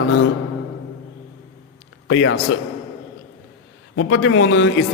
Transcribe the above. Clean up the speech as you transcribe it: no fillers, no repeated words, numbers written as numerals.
ഖിയാസ്. 33.